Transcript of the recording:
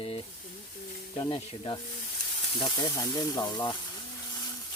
Coj nej sawv daws nrog peb hlais nplej nplaum los.